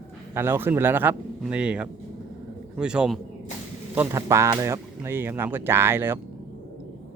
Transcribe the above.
แล้วขึ้นไปแล้วนะครับ นี่ครับ ท่านผู้ชม ต้นถัดปลาเลยครับนี่ครับน้ำกระจายเลยครับ